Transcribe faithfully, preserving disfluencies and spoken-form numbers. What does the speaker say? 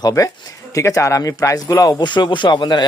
হবে, ঠিক আছে? আর আমি প্রাইসগুলো অবশ্যই অবশ্যই আপনাদের।